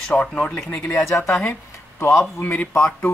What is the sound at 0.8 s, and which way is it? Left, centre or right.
Speech, left.